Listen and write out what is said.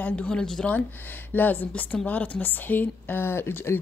عن دهون الجدران لازم باستمرار تمسحين.